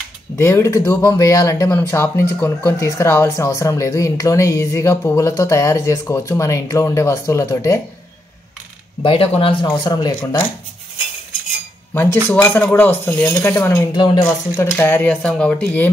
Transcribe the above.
దేవుడికి ధూపం వేయాలంటే మనం షాప్ నుంచి కొనుక్కొని తీసుకురావాల్సిన అవసరం లేదు. ఇంట్లోనే ఈజీగా పువ్వులతో తయారు చేసుకోవచ్చు. మన ఇంట్లో ఉండే వస్తువులతోటే, బయట కొనాల్సిన అవసరం లేకుండా. మంచి సువాసన కూడా వస్తుంది, ఎందుకంటే మనం ఇంట్లో ఉండే వస్తువులతోటి తయారు చేస్తాం కాబట్టి. ఏ